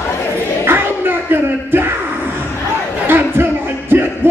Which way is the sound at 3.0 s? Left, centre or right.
Right.